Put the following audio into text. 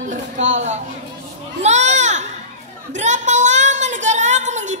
Berkala. Ma, berapa lama negara aku.